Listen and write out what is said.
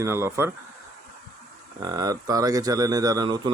Offer. আর তার আগে চ্যানেলে যারা নতুন